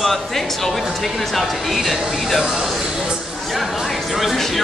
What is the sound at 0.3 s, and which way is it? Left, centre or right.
A man's voice, centre.